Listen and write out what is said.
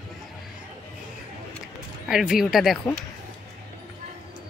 আর ভিউটা দেখো।